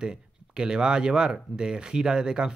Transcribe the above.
Que le va a llevar de gira de canciones.